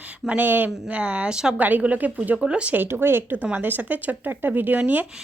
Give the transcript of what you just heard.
মানে সব গাড়িগুলোকে পুজো করলো, সেইটুকুই একটু তোমাদের সাথে ছোট্ট একটা ভিডিও নিয়ে।